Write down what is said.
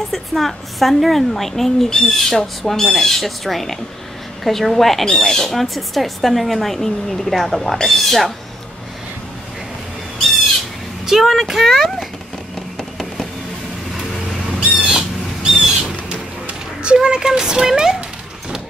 It's not thunder and lightning, you can still swim when it's just raining because you're wet anyway. But once it starts thundering and lightning, you need to get out of the water. So, do you want to come? Do you want to come swimming?